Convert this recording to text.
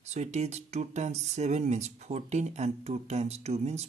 So it is 2 times 7 means 14 and 2 times 2 means